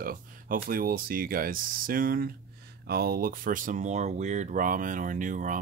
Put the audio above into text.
So hopefully we'll see you guys soon. I'll look for some more weird ramen or new ramen.